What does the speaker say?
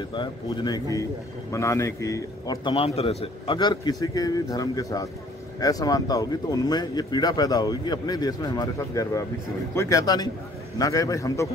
देता है पूजने की, मनाने की और तमाम तरह से। अगर किसी के भी धर्म के साथ असमानता होगी तो उनमें ये पीड़ा पैदा होगी कि अपने देश में हमारे साथ गैर बराबरी क्यों हुई। कोई कहता नहीं ना कहे भाई हम तो।